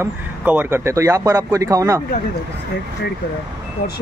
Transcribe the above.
हम कवर करते हैं। तो यहाँ पर आपको दिखाऊँ ना,